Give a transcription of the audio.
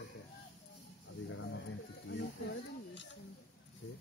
Arriveranno 20 kg. È un colore bellissimo. Sì.